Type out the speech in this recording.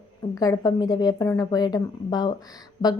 గడప మీద వేప నూనె పోయడం.